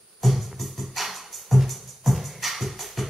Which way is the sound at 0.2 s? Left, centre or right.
Centre.